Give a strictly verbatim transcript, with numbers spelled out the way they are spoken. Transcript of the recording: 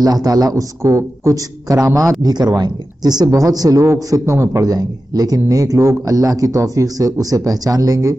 अल्लाह ताला उसको कुछ करामात भी करवाएंगे, जिससे बहुत से लोग फितनों में पड़ जाएंगे, लेकिन नेक लोग अल्लाह की तौफीक से उसे पहचान लेंगे।